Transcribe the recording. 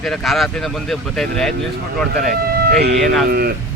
ಕಾರ ಹತ್ತಿರ ಬಂದು ಬರ್ತಾಯಿದ್ರೆ ನಿಲ್ಲಿಸ್ಬಿಟ್ಟು ನೋಡ್ತಾರೆ, ಏ ಏನಾಗ.